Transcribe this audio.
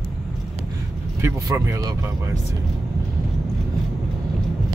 People from here love Popeyes too.